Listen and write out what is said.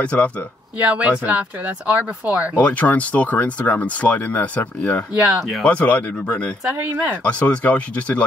Wait till after. Yeah, wait till after. That's or before. Or try and stalk her Instagram and slide in there separate. Yeah. Yeah. Yeah. Well, that's what I did with Brittany. Is that how you met? I saw this girl, she just did